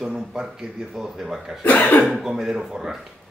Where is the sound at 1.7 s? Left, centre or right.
Left.